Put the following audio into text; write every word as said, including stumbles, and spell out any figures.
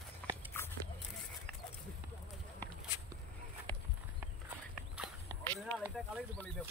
அவரு லைட்டா கலக்குது போல.